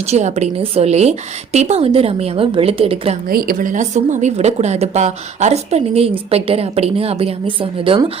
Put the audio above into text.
அப்படின்னு சொல்லி தீபா வந்து ரம்யாவை வெளுத்து எடுக்கிறாங்க. இவளெல்லாம் சும்மாவே விடக்கூடாதுப்பா, அரெஸ்ட் பண்ணுங்க இன்ஸ்பெக்டர் அப்படின்னு அபிராமி சொன்னதும்.